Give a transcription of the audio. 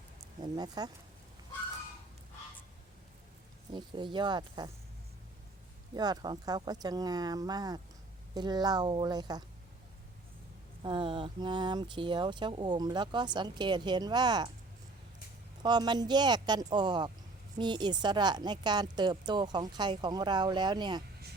เห็นไหมคะ นี่คือยอดค่ะ ยอดของเขาก็จะงามมาก เป็นเหลาเลยค่ะ งามเขียวชอุ่มแล้วก็สังเกตเห็นว่า พอมันแยกกันออก มีอิสระในการเติบโตของใครของเราแล้วเนี่ย